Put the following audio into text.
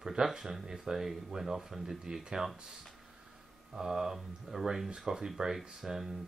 Production if they went off and did the accounts, arranged coffee breaks and